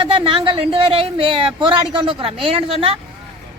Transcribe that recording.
தான் நாங்கள் ரெண்டு பேரையும் போராடி கொண்டிருக்கிறோம். ஏன்னு சொன்னா